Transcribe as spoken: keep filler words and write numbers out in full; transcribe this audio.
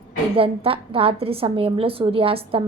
ఇదంతా రాత్రి సమయంలో సూర్యాస్తమయం.